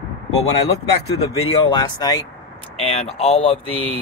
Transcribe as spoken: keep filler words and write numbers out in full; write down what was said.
But when I looked back through the video last night and all of the